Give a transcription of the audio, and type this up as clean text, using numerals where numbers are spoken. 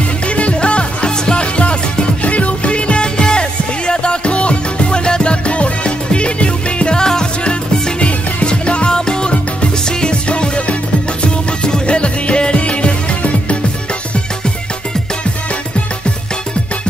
ندير لها عشرة خلاص حلو فينا الناس، هي d'accord ولا d'accord، بيني وبينها 10 سنين شغل عامور مشي سحور وتو موتو هالغيارين.